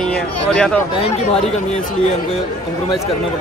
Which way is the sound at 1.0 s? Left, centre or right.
Left.